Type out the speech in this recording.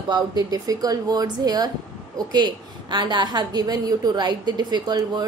About the difficult words here, okay, and I have given you to write the difficult words.